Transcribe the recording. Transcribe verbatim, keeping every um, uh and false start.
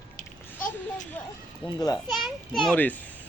কোনগুলা? মরিচ।